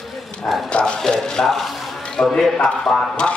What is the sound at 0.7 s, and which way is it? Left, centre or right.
Speech, left.